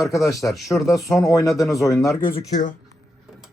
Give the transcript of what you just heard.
Arkadaşlar, şurada son oynadığınız oyunlar gözüküyor.